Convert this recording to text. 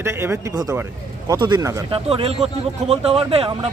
এটা এফেক্টিভ হতে পারে কতদিন নাগাদ? সেটা তো রেল কর্তৃপক্ষ বলতে পারবে, আমরা।